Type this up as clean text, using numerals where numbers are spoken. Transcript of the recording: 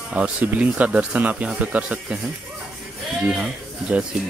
और शिवलिंग का दर्शन आप यहाँ पे कर सकते हैं। जी हाँ, जय शिव।